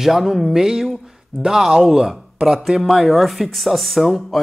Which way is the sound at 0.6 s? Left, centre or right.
Centre.